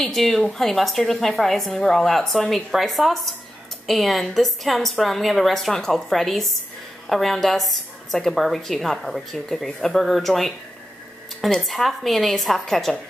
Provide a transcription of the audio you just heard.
Do honey mustard with my fries, and we were all out, so I made fry sauce. And this comes from, we have a restaurant called Freddy's around us. It's like a barbecue, not barbecue, good grief, a burger joint. And it's half mayonnaise, half ketchup.